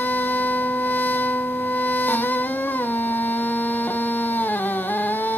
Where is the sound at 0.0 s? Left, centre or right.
Left.